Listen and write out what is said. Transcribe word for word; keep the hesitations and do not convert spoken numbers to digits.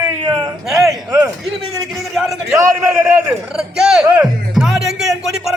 ஏய், இனிமே இதற்கு நீங்கள் யாரும் கிடையாது. யாருமே கிடையாது. இருக்கு. ஏய். நாடு எங்கு என் கொடி.